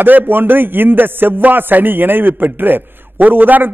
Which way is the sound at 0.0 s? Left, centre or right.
Right.